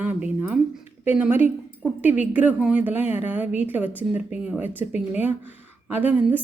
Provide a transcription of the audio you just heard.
அப்படின்னா, இப்போ இந்த மாதிரி குட்டி விக்கிரகம் இதெல்லாம் யாராவது வீட்டில் வச்சுருப்பீங்க இல்லையா, அதை வந்து.